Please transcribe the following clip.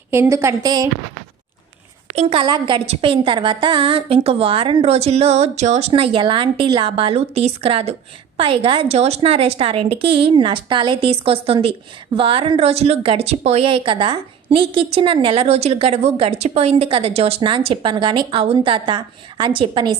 ఎందుకంటే ఇంకా అలా గడిచిపోయిన తర్వాత ఇంక వారం రోజుల్లో జ్యోత్స్న ఎలాంటి లాభాలు తీసుకురాదు. పైగా జ్యోత్స్న రెస్టారెంట్కి నష్టాలే తీసుకొస్తుంది. వారం రోజులు గడిచిపోయాయి కదా, నీకు ఇచ్చిన నెల రోజుల గడువు గడిచిపోయింది కదా జ్యోత్స్న అని చెప్పాను. కానీ అవును తాత అని చెప్పని.